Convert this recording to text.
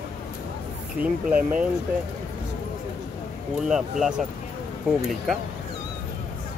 Simplemente una plaza pública.